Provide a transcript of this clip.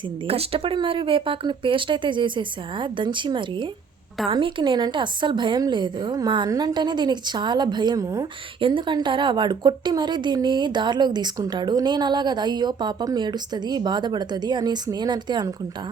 కష్టపడి మరి వేపాకుని పేస్ట్ అయితే చేసేసా దంచి మరి. టామీకి నేనంటే అస్సలు భయం లేదు. మా అన్నంటేనే దీనికి చాలా భయము. ఎందుకంటారా, వాడు కొట్టి మరీ దీన్ని దారిలోకి తీసుకుంటాడు. నేను అలా కదా, అయ్యో పాపం ఏడుస్తుంది బాధపడుతుంది అనేసి నేనైతే అనుకుంటా.